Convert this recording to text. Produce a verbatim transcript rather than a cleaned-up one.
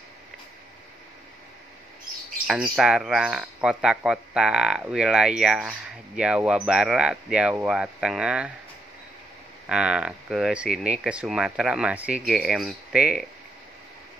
Antara kota-kota wilayah Jawa Barat, Jawa Tengah, nah, ke sini ke Sumatera masih G M T.